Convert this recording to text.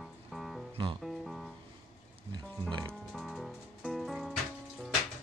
なあ。ね、こんなんやこう。